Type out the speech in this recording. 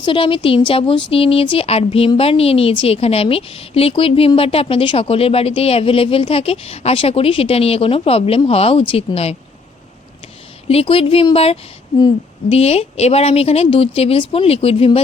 Soda আমি 3 চামচ নিয়ে নিয়েছি আর ভিমবার নিয়ে নিয়েছি। এখানে আমি লিকুইড ভিমবারটা আপনাদের সকলের বাড়িতেই অ্যাভেলেবেল থাকে, আশা করি সেটা নিয়ে কোনো প্রবলেম হওয়া উচিত নয়। লিকুইড ভিমবার দিয়ে এবার আমি এখানে 2 table spoon liquid Vim bar.